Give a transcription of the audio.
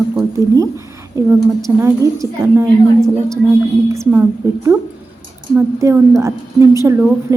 ಹಾಕ್ಕೊಳ್ತೀನಿ. ಇವಾಗ ಮತ್ತೆ ಚೆನ್ನಾಗಿ ಚಿಕನ್ನ ಇನ್ನೊಂದು ಸಲ ಚೆನ್ನಾಗಿ ಮಿಕ್ಸ್ ಮಾಡಿಬಿಟ್ಟು ಮತ್ತೆ ಒಂದು 10 ನಿಮಿಷ ಲೋ ಫ್ಲೇಮ್.